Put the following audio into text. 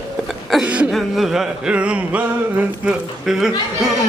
In the bathroom.